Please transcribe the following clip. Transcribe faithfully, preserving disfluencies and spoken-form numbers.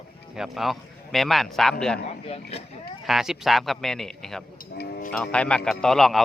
ครับเอาแม่ม่านสามเดือน สามเดือน หาสิบสามครับแม่นี่นี่ครับ เอาไผมากกับต่อรองเอา